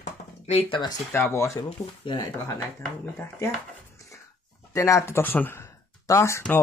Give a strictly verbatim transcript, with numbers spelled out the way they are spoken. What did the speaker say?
Riittävästi tää vuosiluku ja näitä vähän näitä muumitähtiä. Te näette, tossa on taas.